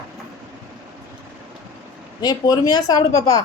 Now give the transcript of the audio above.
ஏ பொறுமையாக சாப்பிடு பாப்பா.